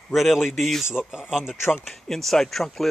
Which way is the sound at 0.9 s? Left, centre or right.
Centre.